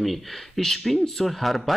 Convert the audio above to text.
Ich bin zur Arbeit.